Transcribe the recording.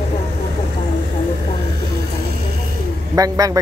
แบ่งไป